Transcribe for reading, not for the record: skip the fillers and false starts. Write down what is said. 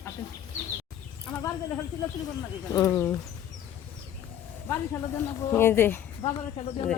এই যে।